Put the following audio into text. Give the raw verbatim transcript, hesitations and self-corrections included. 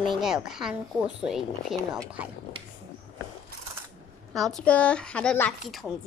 你们应该有看过水影片，然后拍。然后这个它的垃圾桶。